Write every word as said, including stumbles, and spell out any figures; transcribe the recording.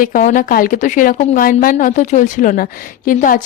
কেননা কালকে তো সেরকম গান বান অত চলছিল না, কিন্তু আজ।